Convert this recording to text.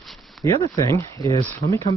The other thing is, let me come